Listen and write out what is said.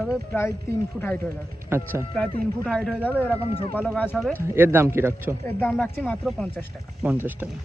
প্রায় 3 foot height হয়ে যাবে। আচ্ছা, প্রায় 3 ফুট হাইট হয়ে যাবে, এরকম ঝোপালো গাছ হবে। এর দাম কি রাখছো? এর দাম রাখছি মাত্র 50 টাকা। 50 টাকা।